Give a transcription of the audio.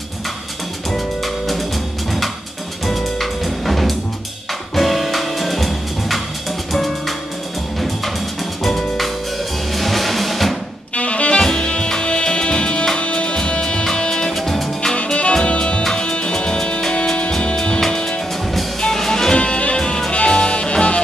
(no speech)